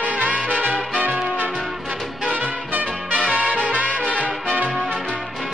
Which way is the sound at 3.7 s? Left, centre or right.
Right.